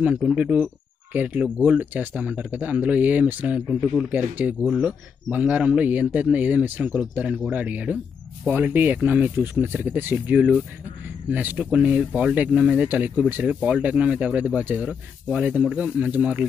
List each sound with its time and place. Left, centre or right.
0.0 s speech: centre
12.8 s speech: right